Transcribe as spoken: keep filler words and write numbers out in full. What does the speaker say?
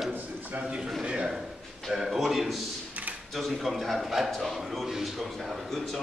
It's, it's no different here. Uh, audience doesn't come to have a bad time, an audience comes to have a good time.